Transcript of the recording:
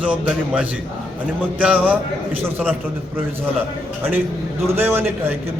जबाबदारी माझी. आणि मग त्या किशोरचा राष्ट्रवादीत प्रवेश झाला आणि दुर्दैवाने काय की.